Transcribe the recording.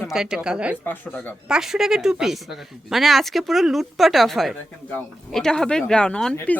একটা কালার। 500 টাকা। 500 টাকা টু পিস। 500 টাকা টু পিস। মানে আজকে পুরো লুটপাট অফার। দেখেন গাউন। এটা হবে ground one piece.